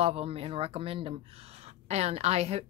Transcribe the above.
Love them and recommend them. And I